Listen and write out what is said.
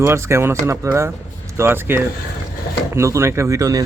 Viewers, কেমন আছেন আপনারা? তো আজকে নতুন একটা ভিডিও নিয়ে।